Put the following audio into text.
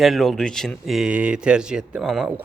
Yerli olduğu için tercih ettim ama.